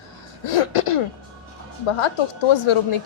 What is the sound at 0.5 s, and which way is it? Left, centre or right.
Throat clearing, left.